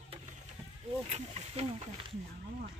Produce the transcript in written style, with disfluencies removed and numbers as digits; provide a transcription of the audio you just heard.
Ô, cái nó chặt nhỏ à.